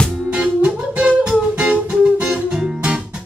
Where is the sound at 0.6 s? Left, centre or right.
Centre.